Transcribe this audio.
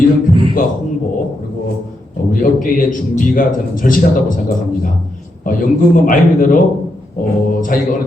이런 교육과 홍보 그리고 우리 업계의 준비가 저는 절실하다고 생각합니다. 연금은 말 그대로 자기가 어느